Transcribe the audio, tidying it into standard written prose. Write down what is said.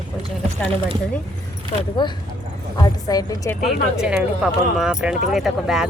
కొంచెం ఎక్స్ట్రానే పడుతుంది. సో అదిగో అటు సైడ్ నుంచి అయితే ఇటు వచ్చానండి. పాపం మా ప్రణతి కూడా అయితే ఒక బ్యాగ్.